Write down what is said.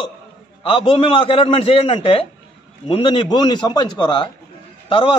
ఆ భూమి మాకు అలాట్మెంట్ చేయండి అంటే ముందు నీ భూమిని సంపాదించుకోరా, తర్వాత.